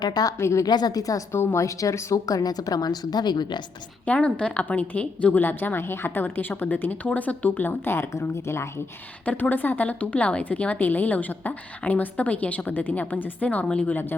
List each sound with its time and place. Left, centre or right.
0.3 s speech: left
0.6 s a woman's voice: left
1.5 s speech: left
4.0 s a woman's voice: left
5.4 s a woman's voice: left
7.9 s speech: left
9.2 s a woman's voice: left
13.9 s a woman's voice: left